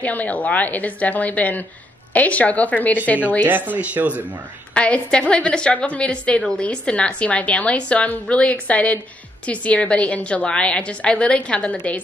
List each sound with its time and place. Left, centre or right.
0.0 s a woman's voice: left
3.4 s speech: right
4.7 s a woman's voice: centre